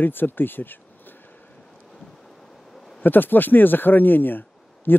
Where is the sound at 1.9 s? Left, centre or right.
Centre.